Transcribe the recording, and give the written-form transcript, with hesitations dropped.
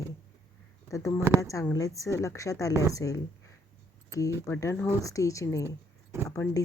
तर तुम्हाला चांगलेच लक्षात आले असेल की बटन होल स्टिचने आपण.